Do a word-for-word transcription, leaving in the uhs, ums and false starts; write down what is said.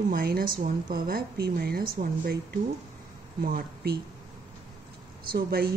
Minus one power p minus one by two mod p. So by.